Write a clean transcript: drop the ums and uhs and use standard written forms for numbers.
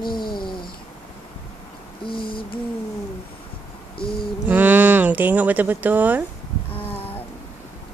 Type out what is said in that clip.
Ibu. Ini. Tengok betul-betul.